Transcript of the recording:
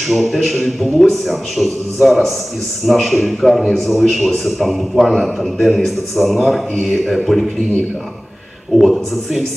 Що те, що відбулося, що зараз із нашої лікарні залишилося там буквально там денний стаціонар і поліклініка. От, за цим.